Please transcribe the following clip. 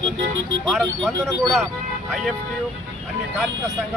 భారత్ బంద్ను కూడా ఐఎఫ్టియు అన్ని కార్మిక సంఘాలు.